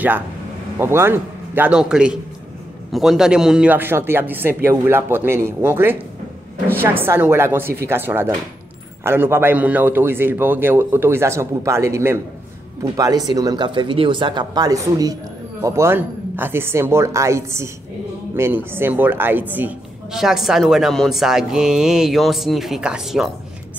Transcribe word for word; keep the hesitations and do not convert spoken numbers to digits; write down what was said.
Konprann? Gade yon kle. M konn tande moun yo ap chante, y ap di Sen Pyè ouvri lapòt, men ni. Ou yon kle? Chak sa nou wè la gon siyifikasyon ladan l. Alò nou pa bay moun nan otorize, li poko gen otorizasyon pou l pale li menm. Pou l pale, se nou menm k ap fè videyo sa, k ap pale sou li. Konprann? Sa se senbòl Ayiti. Men ni, senbòl Ayiti. Chak sa nou wè nan mond sa genyen yon siyifikasyon.